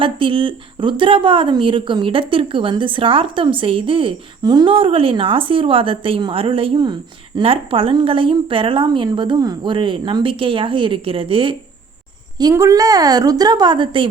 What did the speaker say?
தலத்தில் ருத்ரபாதம் இருக்கும் இடத்திற்கு வந்து சிரார்த்தம் செய்து முன்னோர்களின் ஆசீர்வாதத்தையும் அருளையும் நற்பலன்களையும் பெறலாம் என்பதும் ஒரு நம்பிக்கையாக இருக்கிறது. இங்குள்ள ருத்ரபாதத்தை